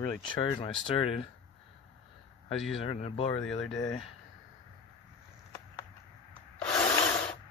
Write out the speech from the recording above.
Really charged when I started. I was using it in the blower the other day.